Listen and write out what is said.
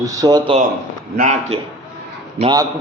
ગુસ્સો તો આમ નાકે નાક.